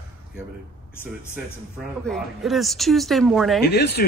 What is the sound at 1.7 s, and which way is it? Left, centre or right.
A woman's voice, centre.